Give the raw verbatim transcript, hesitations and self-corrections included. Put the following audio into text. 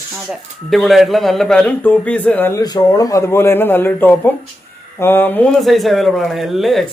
അതെ. അടിപൊളിയായിട്ടുള്ള നല്ല pattern, to piece, നല്ലൊരു ഷോളും അതുപോലെ തന്നെ നല്ലൊരു ടോപ്പും. ആ, മൂന്ന് സൈസ് അവൈലബിൾ ആണ്, എൽ.